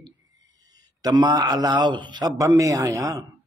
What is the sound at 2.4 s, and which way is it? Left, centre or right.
Speech, right.